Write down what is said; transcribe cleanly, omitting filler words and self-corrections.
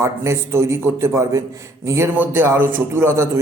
Smartness তৈরি করতে পারবেন, নিজের মধ্যে আরও চতুরতা তৈরি।